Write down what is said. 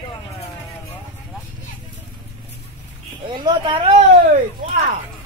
Elo taruih. Wah.